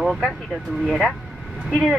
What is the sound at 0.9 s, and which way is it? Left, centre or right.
Speech, centre.